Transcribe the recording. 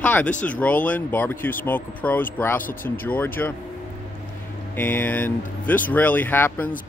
Hi, this is Roland, Barbecue Smoker Pros, Braselton, Georgia. And this rarely happens,